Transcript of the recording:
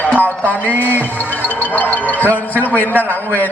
เอาตอนนี้ เชิญศิลปินด้านหลังเว